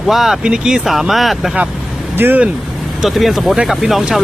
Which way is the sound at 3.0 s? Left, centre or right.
Centre.